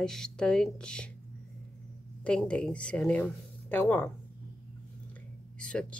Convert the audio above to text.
Bastante tendência, né? Então, ó, isso aqui.